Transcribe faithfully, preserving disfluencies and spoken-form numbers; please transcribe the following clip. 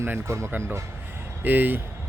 উন্নয়ন কর্মকাণ্ড। এই।